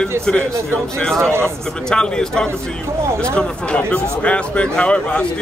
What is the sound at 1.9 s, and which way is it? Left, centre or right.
A man's voice, centre.